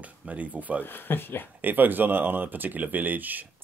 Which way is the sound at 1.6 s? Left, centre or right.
Right.